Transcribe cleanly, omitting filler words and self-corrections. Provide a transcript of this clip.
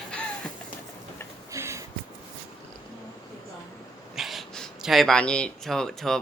저희 많이 저.